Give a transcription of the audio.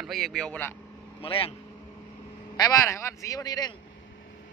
พระเอกเบลบ่ละมาแรง ไปบ้านไหนอ่อนสีวันนี้เด้ง